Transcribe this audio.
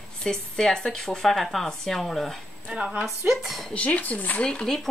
C'est à ça qu'il faut faire attention, là. Alors ensuite, j'ai utilisé les